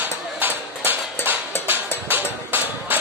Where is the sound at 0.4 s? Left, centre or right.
Right.